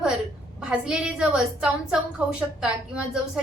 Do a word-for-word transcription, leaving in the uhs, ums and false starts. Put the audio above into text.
भर भाजलेले जवस चावून चावून खाऊ शकता किंवा जवसा.